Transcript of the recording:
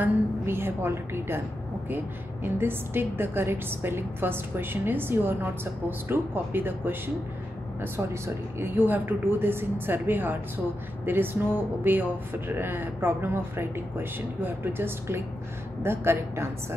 One we have already done. Okay, in this, tick the correct spelling. First question is, you are not supposed to copy the question. Sorry, you have to do this in SurveyHeart, so there is no way of problem of writing question. You have to just click the correct answer.